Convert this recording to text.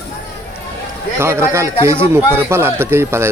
కాకరకాయలు కేజీ 30 రూపాయలు, అర్ధ కేజీ 15.